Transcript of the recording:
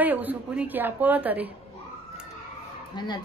उसको कुनै के आपत अरे। होइन।